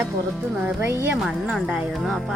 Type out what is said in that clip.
പുറത്ത് നിറയെ മണ്ണുണ്ടായിരുന്നു. അപ്പോൾ